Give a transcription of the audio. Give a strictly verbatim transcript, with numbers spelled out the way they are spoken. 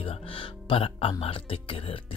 Para amarte, quererte.